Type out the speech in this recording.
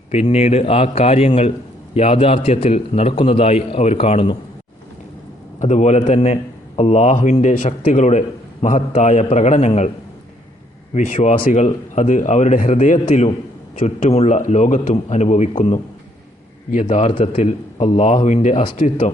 പിന്നീട് ആ കാര്യങ്ങൾ യാഥാർത്ഥ്യത്തിൽ നടക്കുന്നതായി അവർ കാണുന്നു. അതുപോലെ തന്നെ അള്ളാഹുവിന്റെ ശക്തികളുടെ മഹത്തായ പ്രകടനങ്ങൾ വിശ്വാസികൾ അത് അവരുടെ ഹൃദയത്തിലും ചുറ്റുമുള്ള ലോകത്തും അനുഭവിക്കുന്നു. യഥാർത്ഥത്തിൽ അള്ളാഹുവിന്റെ അസ്തിത്വം.